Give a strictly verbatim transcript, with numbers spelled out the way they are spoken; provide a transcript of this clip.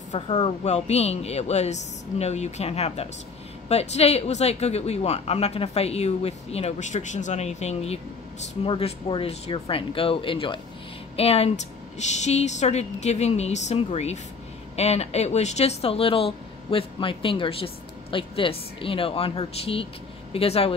For her well-being, it was, no, you can't have those. But today it was like, go get what you want. I'm not gonna fight you with, you know, restrictions on anything. You, Smorgasbord is your friend. Go enjoy. And she started giving me some grief, and it was just a little with my fingers, just like this, you know, on her cheek, because I was